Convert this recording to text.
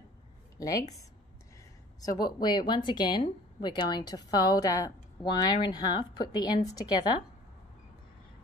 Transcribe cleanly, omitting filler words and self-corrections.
Legs. So once again, we're going to fold our wire in half, put the ends together.